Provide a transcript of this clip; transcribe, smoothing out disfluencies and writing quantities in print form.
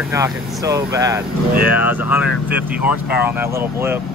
Knocking so bad. Yeah, it was 150 horsepower on that little blip.